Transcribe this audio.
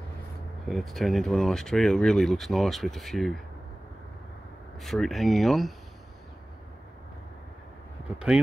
So that's turned into a nice tree. It really looks nice with a few fruit hanging on. The pepino.